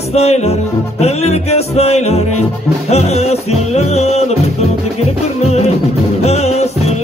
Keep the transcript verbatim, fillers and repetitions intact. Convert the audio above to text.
Bailar, al que es bailar, hacia un lado que todo te quiere perdonar, hacia un